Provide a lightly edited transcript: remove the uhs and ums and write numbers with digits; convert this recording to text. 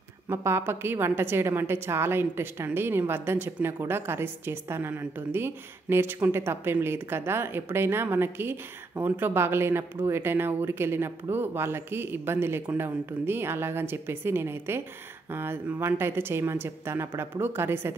మా పాపకి వంట చేయడం అంటే చాలా ఇంట్రెస్ట్ అండి. నేను వద్దని చెప్పినా కూడా కర్రీస్ చేస్తానని అంటుంది. నేర్చుకుంటే తప్పేం లేదు కదా. ఎప్పుడైనా మనకి ఒంట్లో బాగలేనప్పుడు, ఎటైనా ఊరికి వెళ్ళినప్పుడు వాళ్ళకి ఇబ్బంది లేకుండా ఉంటుంది. అలాగని చెప్పేసి నేనైతే వంట అయితే చేయమని చెప్తాను. అప్పుడప్పుడు కర్రీస్ అయితే.